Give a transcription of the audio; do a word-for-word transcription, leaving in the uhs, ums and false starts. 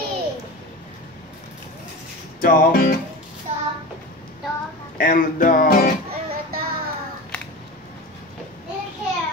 Dog. Dog. And the dog. And the dog.